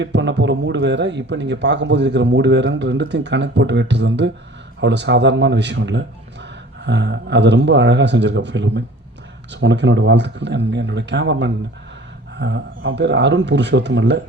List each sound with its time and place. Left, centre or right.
0.0 s speech: right